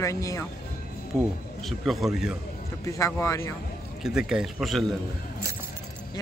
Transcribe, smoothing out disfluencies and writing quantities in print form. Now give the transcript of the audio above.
Κολονείο. Πού, σε ποιο χωριό; Στο Πυθαγόριο. Και τι κάνεις, πώς σε λένε;